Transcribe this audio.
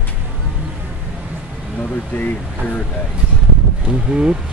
Another day in paradise.